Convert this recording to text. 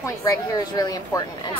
Point right here is really important. And